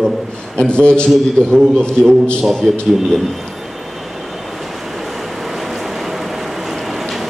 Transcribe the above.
And virtually the whole of the old Soviet Union.